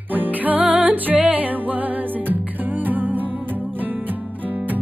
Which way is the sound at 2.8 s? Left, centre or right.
Right.